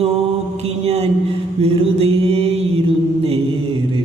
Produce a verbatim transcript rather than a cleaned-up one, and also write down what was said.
നോക്കി ഞാൻ വെറുതെയിരുന്നേറെ.